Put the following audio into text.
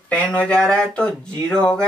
10 हो जा रहा है तो 0 हो गया।